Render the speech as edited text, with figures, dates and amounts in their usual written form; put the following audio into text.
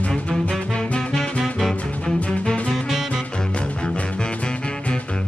(no speech)